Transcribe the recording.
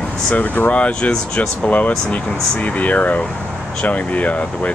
So the garage is just below us, and you can see the arrow showing the way.